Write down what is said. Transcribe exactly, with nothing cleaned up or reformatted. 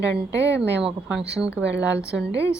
ఏంటంటే మేము ఒక ఫంక్షన్కి వెళ్ళాల్సి ఉండి.